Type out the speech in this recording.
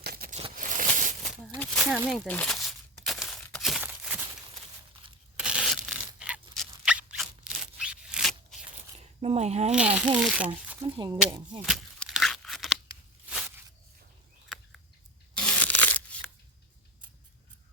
งามแฮงตัวนี้ หน่อไม้หายากแฮงเลยจ้ะ มันแห้งแล้งแฮง